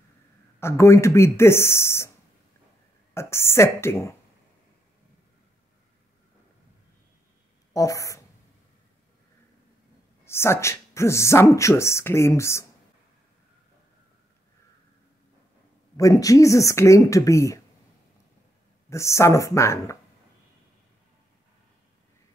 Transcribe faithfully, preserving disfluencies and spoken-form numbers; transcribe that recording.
are going to be this accepting of such presumptuous claims? When Jesus claimed to be the Son of Man,